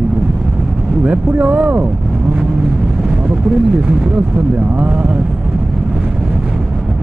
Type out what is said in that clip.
이거 왜 뿌려? 아, 나도 뿌리는 게 있으면 뿌렸을 텐데. 아.